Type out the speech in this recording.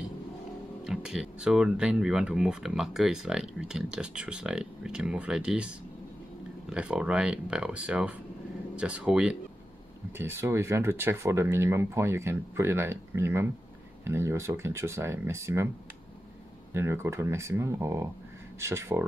Okay, so then we want to move the marker. It's like we can just choose like we can move like this, left or right by ourselves. Just hold it. Okay, so if you want to check for the minimum point, you can put it like minimum, and then you also can choose like maximum. Then you go to maximum or search for.